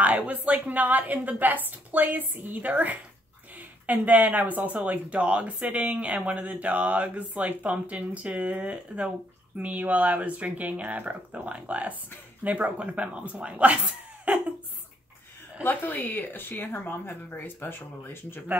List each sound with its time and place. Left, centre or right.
0.0 s speech: right
14.3 s a sound: right
15.6 s speech: left